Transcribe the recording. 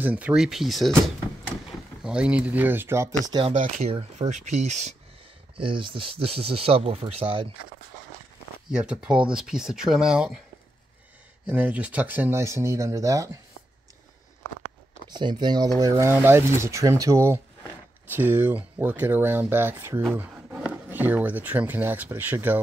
In three pieces. All you need to do is drop this down back here. First piece is this. This is the subwoofer side. You have to pull this piece of trim out, and then it just tucks in nice and neat under that. Same thing all the way around. I had to use a trim tool to work it around back through here where the trim connects, but it should go.